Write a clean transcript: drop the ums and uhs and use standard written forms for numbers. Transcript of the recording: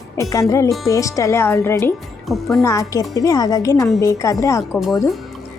ಯಾಕಂದರೆ ಅಲ್ಲಿ ಪೇಸ್ಟಲ್ಲೇ ಆಲ್ರೆಡಿ ಉಪ್ಪನ್ನು ಹಾಕಿರ್ತೀವಿ, ಹಾಗಾಗಿ ನಮ್ಗೆ ಬೇಕಾದರೆ ಹಾಕ್ಕೋಬೋದು.